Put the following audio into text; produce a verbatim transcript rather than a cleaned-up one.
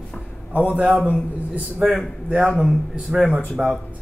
I want the album. It's very the album is very much about.